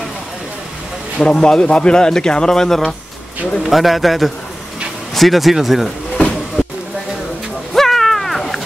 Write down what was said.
ഇവിടെ പാപ്പിടാ എന്റെ ക്യാമറ തരാ. അതിന്റെ അകത്ത് സീന സീന സീന.